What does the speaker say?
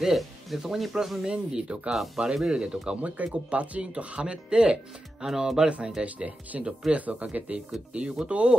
で、そこにプラスメンディとかバルベルデとかもう一回こうバチンとはめて、バルサに対してきちんとプレスをかけていくっていうことを